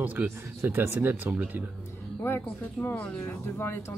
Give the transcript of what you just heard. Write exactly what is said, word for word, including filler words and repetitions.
Parce que c'était assez net, semble-t-il. Ouais, complètement. De, de voir les temps.